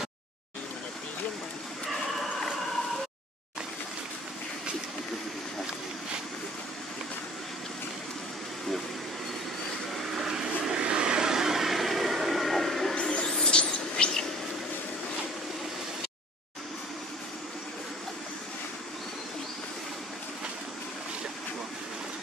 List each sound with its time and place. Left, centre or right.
10.1 s vehicle: centre
10.7 s vehicle: right; by 12.9 s centre
13.3 s vehicle: left
13.6 s a sound: left